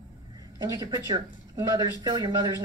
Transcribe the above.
And you can put your mother's, fill your mother's